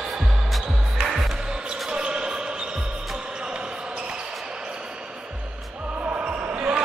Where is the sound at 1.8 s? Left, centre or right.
Right.